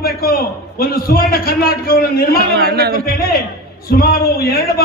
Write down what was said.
ಒಂದು ಸುವರ್ಣ ಕರ್ನಾಟಕವನ್ನು ನಿರ್ಮಾಣ ಮಾಡಬೇಕು ಅಂತ ಹೇಳಿ ಸುಮಾರು 2.